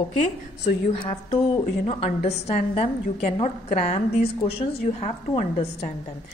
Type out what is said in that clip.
Okay, so you have to, understand them. You cannot cram these questions, you have to understand them.